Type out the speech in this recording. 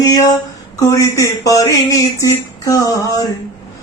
করিতে পারিনি চিৎকার।